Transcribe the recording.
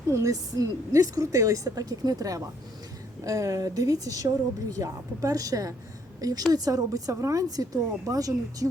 Ну, не скрутилися так, як не треба. Дивіться, що роблю я. По-перше, якщо це робиться вранці, то бажано тіло.